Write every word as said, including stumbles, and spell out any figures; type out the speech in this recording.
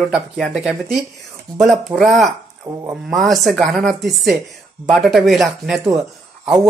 අපි කියන්න කැමති, උඹලා පුරා මාස ගණනක් තිස්සේ බඩට වේලක් නැතුව අවුව.